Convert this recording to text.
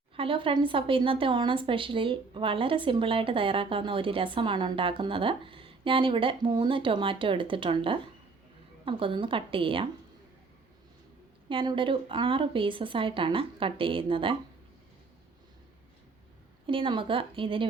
Hello friends, അപ്പോൾ ഇന്നത്തെ ഓണം സ്പെഷ്യലിൽ വളരെ സിമ്പിളായിട്ട് തയ്യാറാക്കാവുന്ന ഒരു രസമാണ് ഉണ്ടാക്കുന്നത്. ഞാനിവിടെ 3 ടൊമാറ്റോ എടുത്തിട്ടുണ്ട്. നമുക്കതൊന്ന് കട്ട് ചെയ്യാം. ഞാനിവിടെ ഒരു 6 പീസസായിട്ടാണ് കട്ട് ചെയ്യുന്നത്. ഇനി നമുക്ക് ഇതിന്